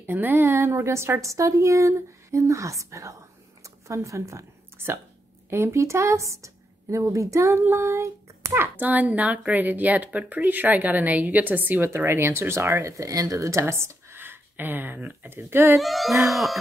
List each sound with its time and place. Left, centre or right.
0.0 s a woman's voice: right
4.8 s a woman's voice: right
7.5 s child singing: right
8.5 s speech: right
11.8 s speech: right
12.8 s speech: right
14.2 s speech: right
15.8 s a child's voice: centre